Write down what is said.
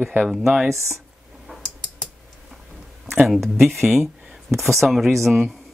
We have nice and beefy, but for some reason